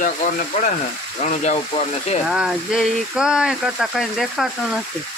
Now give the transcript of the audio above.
કોરને પડે ને રણુજા ઉપર ને છે. હા, જે ઈ કઈ કરતા કઈ દેખાતું નથી.